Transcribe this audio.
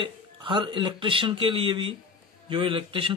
हर electrician के लिए भी, जो इलेक्ट्रिशियन।